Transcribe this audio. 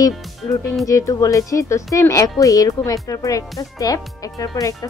Routine যেহেতু বলেছি, তো সেম একই এরকম একটার পর একটা স্টেপ, একটার পর একটা।